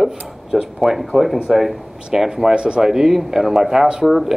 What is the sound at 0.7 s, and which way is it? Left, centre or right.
Speech, centre.